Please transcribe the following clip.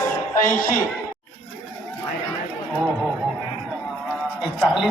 80. हो हो हो, एक चांगली.